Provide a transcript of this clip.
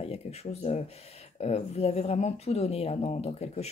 Il y a quelque chose, vous avez vraiment tout donné là dans quelque chose.